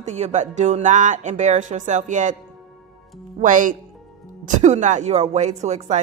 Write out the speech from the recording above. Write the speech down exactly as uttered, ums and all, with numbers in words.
You, but do not embarrass yourself yet. Wait, do not. You are way too excited.